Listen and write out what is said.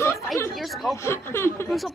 5 years ago. So.